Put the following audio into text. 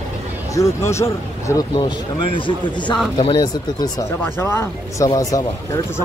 012 012 869 869 77 77. 3.